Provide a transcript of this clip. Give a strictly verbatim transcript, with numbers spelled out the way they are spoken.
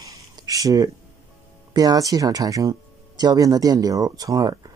使变压器上产生交变的电流，从而。